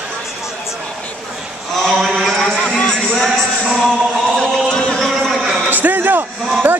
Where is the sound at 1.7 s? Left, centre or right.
Centre.